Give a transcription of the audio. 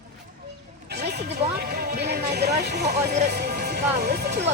Ми сидимо біля найдорожчого озера світу. Цікаво, вистачило.